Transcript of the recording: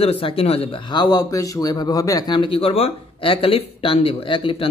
যাবে, সাকিন হয়ে যাবে। হা ওয়াও পেশ হু এভাবে হবে। এখানে আমরা কি করব, এক আলিফ টান দিব, এক আলিফ টান।